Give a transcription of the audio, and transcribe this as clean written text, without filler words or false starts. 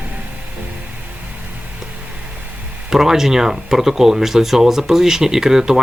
Впровадження протоколу міжланцюгового запозичення і кредитування.